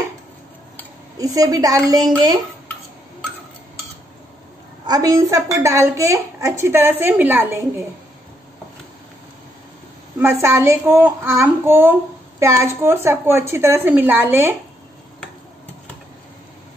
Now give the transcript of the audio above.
इसे भी डाल लेंगे। अब इन सबको डाल के अच्छी तरह से मिला लेंगे। मसाले को, आम को, प्याज को, सबको अच्छी तरह से मिला लें।